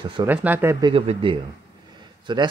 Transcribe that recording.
So that's not that big of a deal. So that's